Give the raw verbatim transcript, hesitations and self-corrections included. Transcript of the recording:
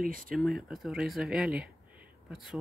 Листья мы, которые завяли, подсохли.